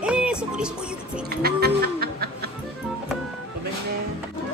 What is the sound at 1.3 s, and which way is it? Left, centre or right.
Music, right.